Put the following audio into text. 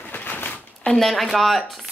And then I got